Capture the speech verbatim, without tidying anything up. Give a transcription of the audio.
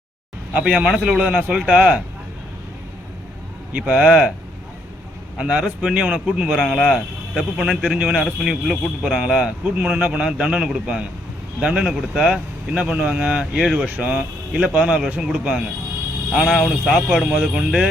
அப்போ என் மனசில் உள்ளதை நான் சொல்லிட்டா? இப்போ அந்த அரெஸ்ட் பண்ணி அவனை கூட்டின்னு போகிறாங்களா? தப்பு பண்ணேன்னு தெரிஞ்சவனே அரெஸ்ட் பண்ணி உள்ளே கூட்டிட்டு போகிறாங்களா? கூட்டின்னு போனால் என்ன பண்ணாங்க? தண்டனை கொடுப்பாங்க. தண்டனை கொடுத்தா என்ன பண்ணுவாங்க? ஏழு வருஷம் இல்லை பதினாலு வருஷம் கொடுப்பாங்க. ஆனால் அவனுக்கு சாப்பாடு முத கொண்டு.